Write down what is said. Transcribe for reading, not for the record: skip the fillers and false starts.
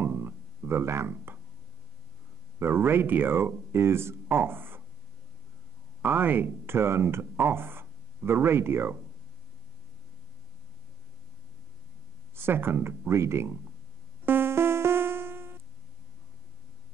The lamp. The radio is off. I turned off the radio. Second reading.